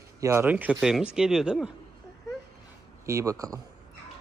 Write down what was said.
Yarın köpeğimiz geliyor, değil mi? İyi bakalım.